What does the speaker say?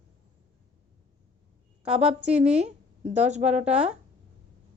কাবাব চিনি 10-12টা।